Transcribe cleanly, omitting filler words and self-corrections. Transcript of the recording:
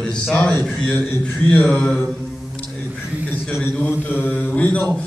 Ça, et puis, qu'est-ce qu'il y avait d'autre? Oui, non.